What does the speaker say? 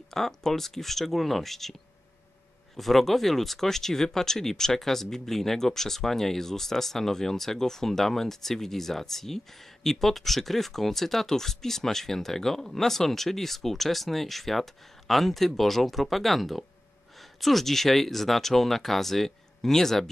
A Polski w szczególności. Wrogowie ludzkości wypaczyli przekaz biblijnego przesłania Jezusa stanowiącego fundament cywilizacji i pod przykrywką cytatów z Pisma Świętego nasączyli współczesny świat antybożą propagandą. Cóż dzisiaj znaczą nakazy nie zabijaj,